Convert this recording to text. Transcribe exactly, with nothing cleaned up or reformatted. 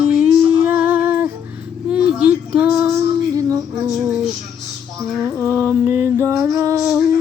Higit kang Ginoo na aming dalangin.